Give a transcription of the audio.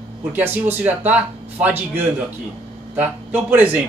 Porque assim você já está fadigando aqui, tá? Então, por exemplo,